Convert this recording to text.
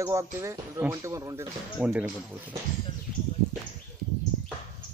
ಹಾಕ್ತೀವಿ, ಒಂಟಿ ಬಂದು ಒಂಟಿ ಒಂಟಿನ ಕೊಟ್ಬಿಡ್ತೀರ.